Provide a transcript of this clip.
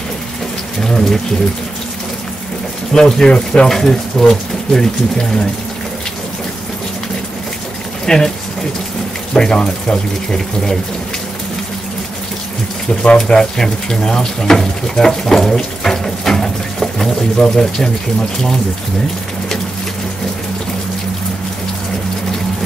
I don't know which it is. Below 0 Celsius, below 32 Fahrenheit. And it's right on, it tells you which way to put out. It's above that temperature now, so I'm going to put that side out. It won't be above that temperature much longer today.